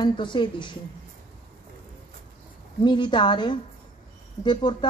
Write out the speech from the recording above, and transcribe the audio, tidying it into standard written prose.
1916. Militare, deportato.